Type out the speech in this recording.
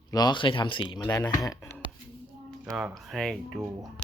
ล้อเคยทำสีมาแล้วนะฮะ ก็ให้ดู